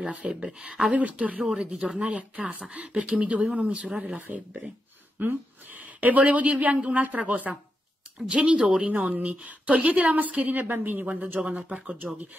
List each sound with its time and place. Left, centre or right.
0.0 s speech: right
0.9 s speech: right
5.2 s a woman's voice: right
8.9 s a woman's voice: right
11.4 s speech: right